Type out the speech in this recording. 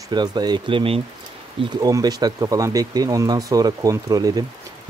Biraz daha eklemeyin. İlk 15 dakika falan bekleyin. Ondan sonra kontrol edin.